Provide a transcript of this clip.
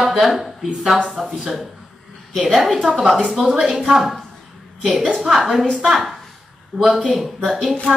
Them be self-sufficient. Okay, then we talk about disposable income. Okay, this part, when we start working, the income.